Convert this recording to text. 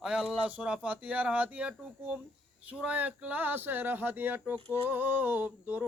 আয় আল্লাহ, সূরা ফাতিহার হাদিয়াটুকু, সূরা ইখলাসের হাদিয়াটুকু।